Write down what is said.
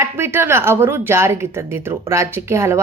Badminton ಅವರು ಜಾರಿಗೆ ತಂದಿದ್ರು. ರಾಜ್ಯಕ್ಕೆ ಹಲವಾರು.